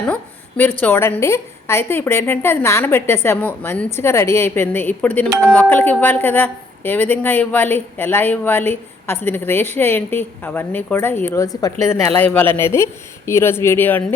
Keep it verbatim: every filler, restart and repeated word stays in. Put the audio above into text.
మీరు చూడండి. అయితే ఇప్పుడు ఏంటంటే అది నానబెట్టేసాము, మంచిగా రెడీ అయిపోయింది. ఇప్పుడు దీన్ని మనం మొక్కలకి ఇవ్వాలి కదా, ఏ విధంగా ఇవ్వాలి, ఎలా ఇవ్వాలి, అసలు దీనికి రేషియో ఏంటి, అవన్నీ కూడా ఈరోజు ఫర్టిలైజర్ని ఎలా ఇవ్వాలనేది ఈరోజు వీడియో అండి.